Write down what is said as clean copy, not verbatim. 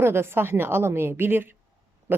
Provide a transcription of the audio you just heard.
Burada sahne alamayabilir.